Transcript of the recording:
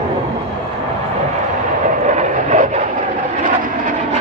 (no speech)